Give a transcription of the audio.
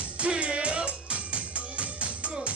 Yeah.